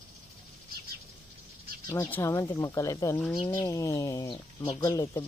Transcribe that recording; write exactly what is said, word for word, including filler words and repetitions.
మా చామంతి మొక్కలు అయితే అన్నీ మొగ్గలు అయితే.